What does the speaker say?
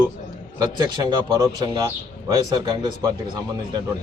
ప్రత్యక్షంగా పరోక్షంగా వైఎస్ఆర్ కాంగ్రెస్ పార్టీకి సంబంధించినటువంటి.